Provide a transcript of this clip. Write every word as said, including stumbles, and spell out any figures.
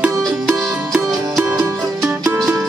De me xingar, de